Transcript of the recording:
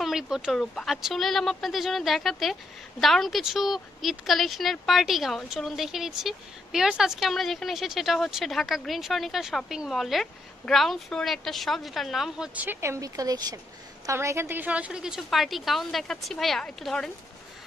Reporter রূপা। আজ চলে এলাম আপনাদের জন্য দেখাতে দারুণ কিছু ঈদ কালেকশনের পার্টি গাউন। চলুন দেখে নিচ্ছি। ভিউয়ার্স, আজকে আমরা যেখানে এসেছি এটা হচ্ছে ঢাকা গ্রিন স্বর্ণিকা শপিং মলের গ্রাউন্ড ফ্লোরে একটা শপ, যেটার নাম হচ্ছে এমবি কালেকশন। তো আমরা এখান থেকে সরাসরি কিছু পার্টি গাউন দেখাচ্ছি। ভাইয়া একটু ধরেন।